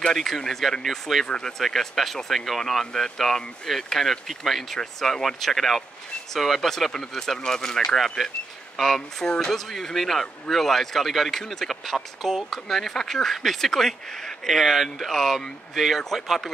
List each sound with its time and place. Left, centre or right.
0.1 s speech: centre
1.2 s speech: centre
1.6 s speech: centre